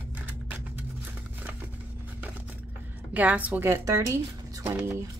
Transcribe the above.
Gas will get 30, 20,